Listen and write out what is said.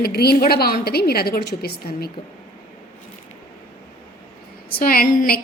Green కూడా బాగుంటుంది, మీరు అది కూడా చూపిస్తాను మీకు. So and next.